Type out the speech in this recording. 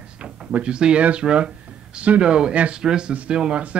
But you see, Ezra, pseudo-Esdras, is still not